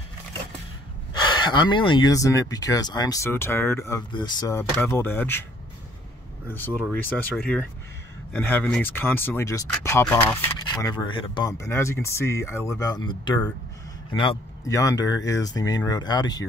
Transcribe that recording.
I'm mainly using it because I'm so tired of this beveled edge, or this little recess right here, and having these constantly just pop off whenever I hit a bump. And as you can see, I live out in the dirt, and out yonder is the main road out of here.